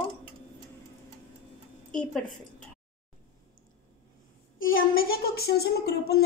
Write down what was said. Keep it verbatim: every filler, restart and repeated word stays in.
Y perfecto. Y a media cocción se me ocurrió poner